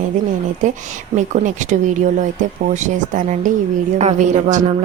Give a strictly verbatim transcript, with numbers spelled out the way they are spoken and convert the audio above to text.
అనేది నేనైతే మీకు నెక్స్ట్ వీడియోలో అయితే పోస్ట్ చేస్తానండి. ఈ వీడియో ఆ వీరబాణంలో.